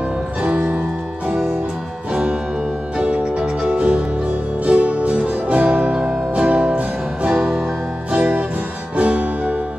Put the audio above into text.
(no speech)